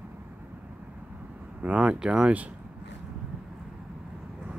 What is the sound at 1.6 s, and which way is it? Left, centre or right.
Speech, right.